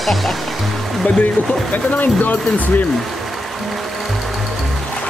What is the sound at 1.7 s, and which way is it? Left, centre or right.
Speech, left.